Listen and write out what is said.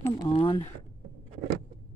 Come on.